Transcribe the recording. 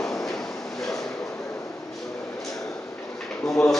Número.